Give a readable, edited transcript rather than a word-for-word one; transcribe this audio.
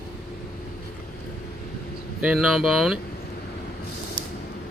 VIN number on it.